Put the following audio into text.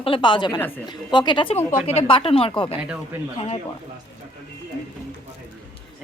পাওয়া যাবে না। পকেট আছে এবং পকেটে বাটন ওয়ার্ক হবে। এটা ওপেন। হ্যাঙ্গার করা।